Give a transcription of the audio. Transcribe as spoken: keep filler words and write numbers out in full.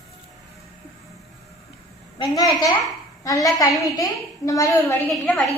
வெங்காயத்தை நல்லா கழுவிட்டு இந்த மாதிரி ஒரு வடிகட்டியில் வடி.